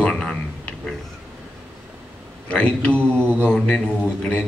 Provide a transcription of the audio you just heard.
అన్నా అని చెప్పాడు. రైతుగా ఉండి నువ్వు ఇక్కడేం